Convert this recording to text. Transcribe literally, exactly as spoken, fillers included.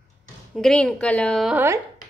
Green colour.